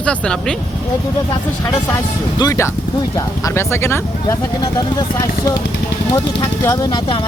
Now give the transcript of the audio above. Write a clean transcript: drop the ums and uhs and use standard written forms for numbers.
চাচ্ছেন আপনি? এই দুটো আছে 450। দুইটা? দুইটা। আর বেচা কেনা? বেচা কিনা ধরেন যে 400 মধ্যে থাকতে হবে, না তো।